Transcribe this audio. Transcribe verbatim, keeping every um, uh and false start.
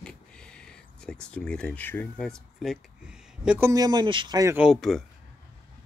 Zeigst du mir deinen schönen weißen Fleck? Ja, komm her, meine Schreiraupe.